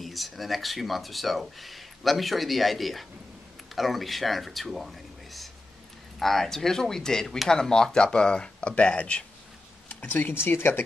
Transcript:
In the next few months or so. Let me show you the idea. I don't want to be sharing for too long anyways. Alright, so here's what we did. We kind of mocked up a badge. And so you can see it's got the